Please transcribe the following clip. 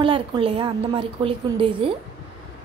இருக்கும் இல்லையா, அந்த மாதிரி கோழி குண்டு இது.